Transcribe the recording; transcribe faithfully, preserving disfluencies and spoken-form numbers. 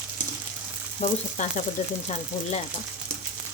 बघू शकता, अशा पद्धतीने छान फुललं आहे आता.